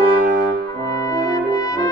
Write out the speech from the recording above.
(no speech)